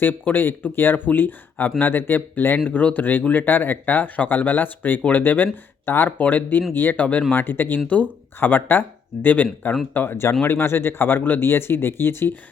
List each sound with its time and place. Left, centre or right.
0.0 s speech: left